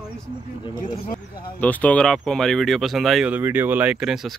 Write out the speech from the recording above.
दोस्तों अगर आपको हमारी वीडियो पसंद आई हो तो वीडियो को लाइक करें, सब्सक्राइब।